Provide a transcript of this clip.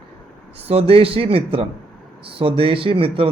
സ്വദേശി മിത്രം. സ്വദേശി മിത്രം.